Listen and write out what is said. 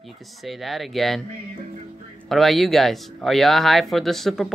You could say that again. What about you guys? Are y'all hyped for the Super Bowl?